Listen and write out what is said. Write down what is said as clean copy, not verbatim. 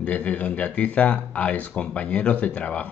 Desde donde atiza a excompañeros de trabajo.